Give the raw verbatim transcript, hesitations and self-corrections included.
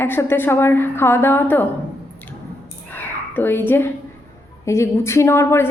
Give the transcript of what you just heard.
একসাথে সবার খাওয়া দাওয়া তো। তো এই যে এই যে গুছিয়ে নেওয়ার পরে।